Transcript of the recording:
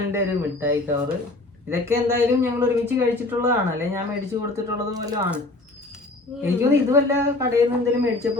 എന്റെ ഒരു മിഠായി കവറ്. ഇതൊക്കെ എന്തായാലും ഞങ്ങൾ ഒരുമിച്ച് കഴിച്ചിട്ടുള്ളതാണ്, അല്ലെ ഞാൻ മേടിച്ചു കൊടുത്തിട്ടുള്ളത് വല്ലതും ആണ്. എനിക്ക് തോന്നുന്നു ഇത് വല്ല കടയിൽ നിന്ന് എന്തെങ്കിലും മേടിച്ചപ്പോൾ.